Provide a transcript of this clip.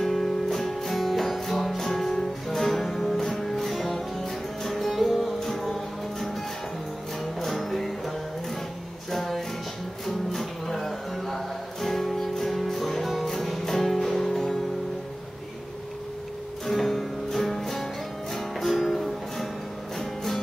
อยากบอกเธอสักครั้ง ตอบเธอ ว่า ได้ไหม ใจฉันกำลังละลาย โอ้ ดี